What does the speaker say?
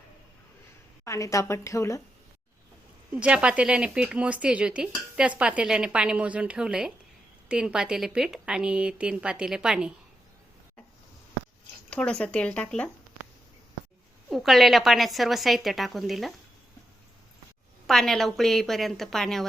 पाणी तापत ठेवलं. ज्या पातेल्याने पीठ मोजते ज्योती, त्याच पातेल्याने पाणी मोजून ठेवलं आहे. 3 पातेले पीठ आणि 3 पातेले पाणी. थोडंसं तेल टाकलं. उकळलेल्या पाण्यात सर्व साहित्य टाकून दिलं. पाण्याला उकळी येईपर्यंत पाण्यावर.